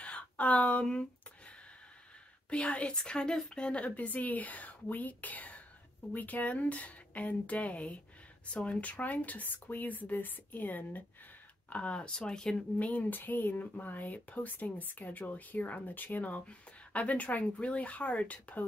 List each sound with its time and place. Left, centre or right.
0.0 s a sound: left
2.5 s a woman's voice: left
11.7 s speech: left
12.7 s speech: left